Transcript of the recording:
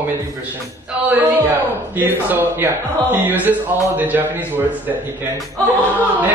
Comedy version. Oh, really? Yeah. He uses all the Japanese words that he can. Oh.